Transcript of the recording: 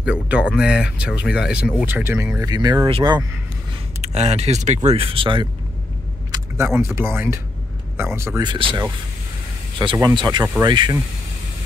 Little dot on there tells me that it's an auto dimming rearview mirror as well. And here's the big roof. So that one's the blind, that one's the roof itself. So it's a one-touch operation.